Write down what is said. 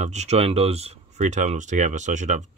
I've just joined those three terminals together, so I should have